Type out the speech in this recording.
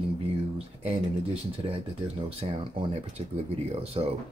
Views, and in addition to that, that there's no sound on that particular video. So